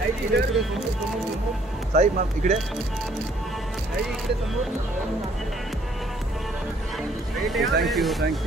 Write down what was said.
Sai ma'am इकडे. Thank you, thank you.